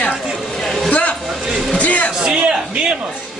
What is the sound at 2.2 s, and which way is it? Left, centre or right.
Speech, centre.